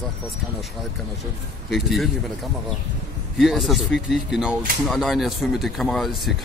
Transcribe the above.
Sagt was, keiner schreit, keiner schimpft. Richtig. Wir filmen hier mit der Kamera. Hier ist das friedlich, genau. Schon alleine das Film mit der Kamera ist hier.